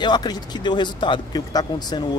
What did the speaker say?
Eu acredito que deu resultado, porque o que está acontecendo